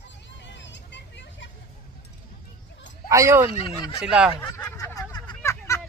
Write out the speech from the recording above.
Ayun, sila.